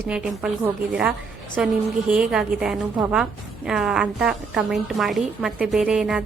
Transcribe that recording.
ಟೆಂಪಲ್ಗೆ ಹೋಗಿದ್ದೀರಾ? ಸೊ ನಿಮಗೆ ಹೇಗಾಗಿದೆ ಅನುಭವ ಅಂತ ಕಮೆಂಟ್ ಮಾಡಿ. ಮತ್ತು ಬೇರೆ ಏನಾದರೂ.